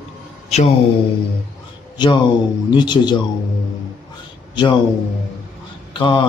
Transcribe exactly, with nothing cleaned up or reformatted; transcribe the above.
जाओ जाओ नीचे जाओ जाओ। कहाँ?